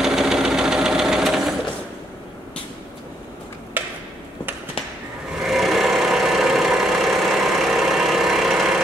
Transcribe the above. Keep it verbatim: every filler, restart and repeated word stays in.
(no speech)